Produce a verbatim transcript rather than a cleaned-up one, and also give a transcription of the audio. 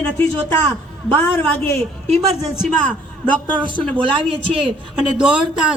નથી જોતા. બાર વાગે ઇમરજન્સીમાં ડૉક્ટર્સને બોલાવીએ છીએ અને દોડતા.